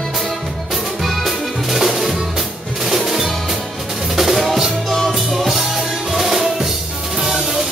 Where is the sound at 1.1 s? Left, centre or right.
Centre.